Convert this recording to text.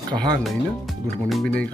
कहा नहीं ना, गुड मॉर्निंग भी नहीं।